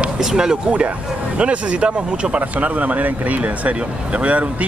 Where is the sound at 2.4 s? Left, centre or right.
Right.